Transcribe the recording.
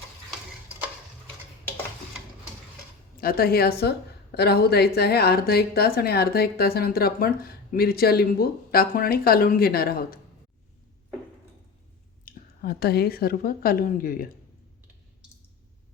आता हे असं राहू द्यायचं आहे अर्धा एक तास आणि अर्धा एक तासानंतर आपण मिरच्या लिंबू टाकून आणि कालवून घेणार आहोत. आता हे सर्व कालवून घेऊया.